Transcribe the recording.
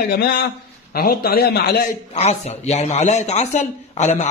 يا جماعة هحط عليها معلقه عسل، يعني معلقه عسل على.